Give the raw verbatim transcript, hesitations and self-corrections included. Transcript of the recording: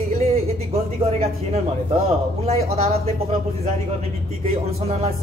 यसले यदि गल्ती गरेका थिएनन् भने त उनलाई अदालतले पक्राउ पर्ची जारी गर्ने बित्तिकै अनुसन्धानलाई।